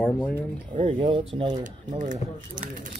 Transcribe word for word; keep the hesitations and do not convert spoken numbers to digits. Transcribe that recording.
Farmland. There you go. That's another another.